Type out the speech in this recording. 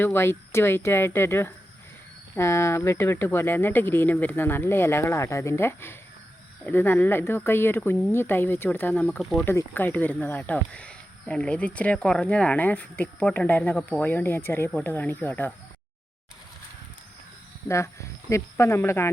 White വൈറ്റായിട്ടൊരു വെട്ട് വെട്ട് പോലെ, എന്നിട്ട് ഗ്രീനും വരുന്ന നല്ല ഇലകളാട്ടോ ഇതിന്റെ. ഇത് നല്ല, ഇതൊക്കെ ഈ ഒരു കുഞ്ഞ് തൈ വെച്ച് കൊടുത്താൽ നമുക്ക് പോട്ട് തിക്കായിട്ട് വരുന്നതാട്ടോ. കണ്ടില്ലേ, ഇത് ഇച്ചിരി കുറഞ്ഞതാണ്. തിക്ക് പോട്ടുണ്ടായിരുന്നൊക്കെ പോയോണ്ട് ഞാൻ ചെറിയ പോട്ട് കാണിക്കും കേട്ടോ. ഇതാ ഇതിപ്പം നമ്മൾ.